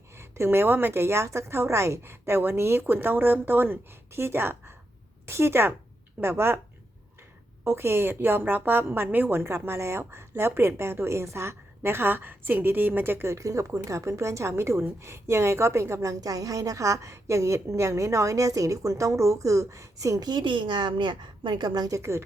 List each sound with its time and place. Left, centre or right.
0.1 s a woman's voice: right
7.6 s a woman's voice: right
9.4 s a woman's voice: right
13.3 s a woman's voice: right
21.9 s a woman's voice: right